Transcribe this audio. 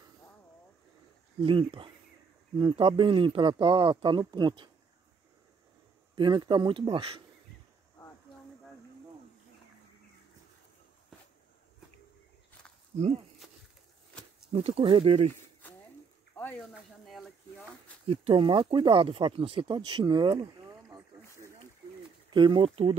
Limpa. Não tá bem limpa, ela tá no ponto. Pena que tá muito baixo. Ó, aqui é um lugarzinho bom. Muita corredeira aí. É. Olha eu na janela aqui, ó. E tomar cuidado, Fátima. Você tá de chinelo. Toma, eu tô enxergando tudo. Queimou tudo.